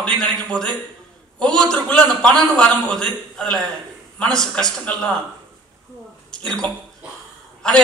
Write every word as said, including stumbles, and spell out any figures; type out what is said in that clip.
அப்படின்னு நினைக்கும் போது ஒவ்வொருத்தருக்குள்ள அந்த பணம்னு வரும்போது அதில் மனசு கஷ்டங்கள்லாம் இருக்கும். அதை.